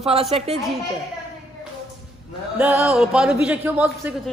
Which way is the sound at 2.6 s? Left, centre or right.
Centre.